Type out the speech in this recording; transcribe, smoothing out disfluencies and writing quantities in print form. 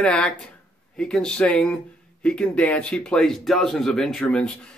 Act, he can sing, he can dance, he plays dozens of instruments.